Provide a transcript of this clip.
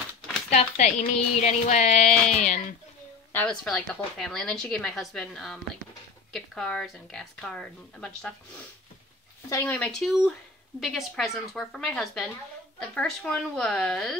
stuff that you need anyway, and that was for like the whole family. And then she gave my husband like gift cards and gas card and a bunch of stuff. So anyway, my two biggest presents were for my husband. The first one was